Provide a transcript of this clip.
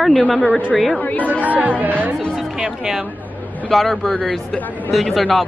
Our new member retreat. Are you so good? So this is Cam Cam. We got our burgers. These are not.